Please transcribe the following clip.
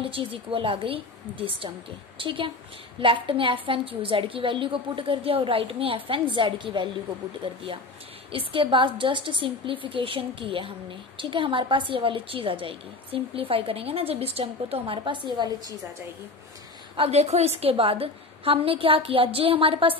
चीज़ equal आ गई this term के, ठीक है। लेफ्ट में FNQZ की वैल्यू को पुट कर दिया और राइट में FNZ की वैल्यू को पुट कर दिया। इसके बाद जस्ट सिंप्लीफिकेशन की है हमने, ठीक है। हमारे पास ये वाली चीज़ आ जाएगी, सिंप्लीफाई करेंगे ना जब इस टर्म को तो हमारे पास ये वाली चीज़ आ जाएगी। अब देखो इसके बाद हमने क्या किया, जे हमारे पास।